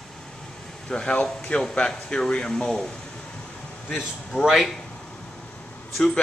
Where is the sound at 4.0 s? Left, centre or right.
Centre.